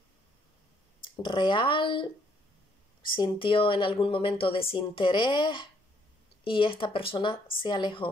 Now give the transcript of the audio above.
real, sintió en algún momento desinterés y esta persona se alejó.